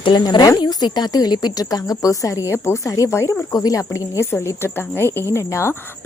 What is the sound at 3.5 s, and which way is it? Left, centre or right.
Speech, left.